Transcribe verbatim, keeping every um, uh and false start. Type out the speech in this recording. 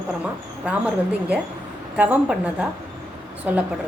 அப்புறமா ராமர் வந்து இங்கே தவம் பண்ணதாக சொல்லப்படுறது.